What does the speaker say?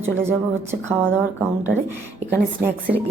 চলে যাব হচ্ছে খাওয়া দাওয়ার কাউন্টারে। এখানে স্ন্যাক্সের।